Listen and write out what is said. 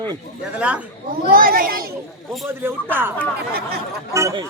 எதுல? 9 அடி. 9ல விட்டா.